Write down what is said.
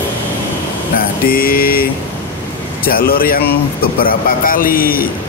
Nah, di jalur yang beberapa kali